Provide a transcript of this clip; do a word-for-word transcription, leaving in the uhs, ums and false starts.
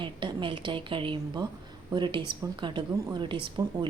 ആയിട്ട് മെൽറ്റായി കഴിയുമ്പോൾ ഒരു ടീസ്പൂൺ കടുകും ഒരു ടീസ്പൂൺ.